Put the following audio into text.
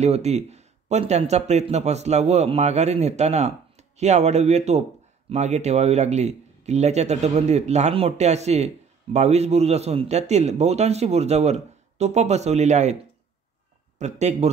होती, पण त्यांचा प्रयत्न फसला व माघारी नेताना ही अवाढव्य तोफ मागे ठेवावी लागली. किल्ल्याच्या तटबंदीत लहान मोठे असे 22 बुरुज असून त्यातील बहुतांशी बुरुजावर तोफा बसवलेल्या आहेत. प्रत्येक.